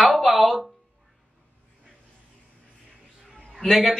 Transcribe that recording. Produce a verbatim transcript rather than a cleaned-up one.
How about negative?